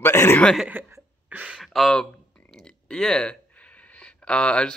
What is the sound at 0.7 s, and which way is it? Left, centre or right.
Chuckle, right.